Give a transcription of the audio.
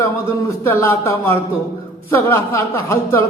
मधून नुसत्या लाता मारतो, सगळा सारखा हालचाल.